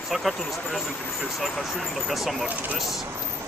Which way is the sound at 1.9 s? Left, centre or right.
Centre.